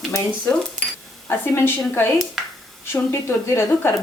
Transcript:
ಮೆಣಸು, ಹಸಿಮೆಣಸಿನ್ಕಾಯಿ, ಶುಂಠಿ ತುರಿದಿರೋದು.